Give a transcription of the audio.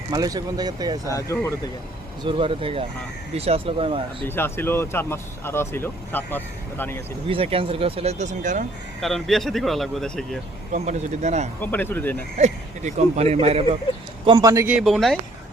Malaysia কোন জায়গা থেকে আছে? জোহর থেকে। জোরবারে থেকে। হ্যাঁ। ভিসা আসলো কয় মাস? ভিসা আসছিল 4 মাস, আরো আসছিল 7 মাস রানিং আছিল। ভিসা ক্যান্সেল করে চলে যেতেছেন কারণ? কারণ বিয়ে শাদী করা লাগবে দেশে গিয়ে। কোম্পানি ছুটি দেয় না? কোম্পানি ছুটি দেয় না। এটি কোম্পানির মায়ের বাপ। কোম্পানি কি বউ নাই?